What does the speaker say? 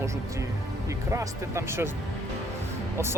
Можуть і красти там щось.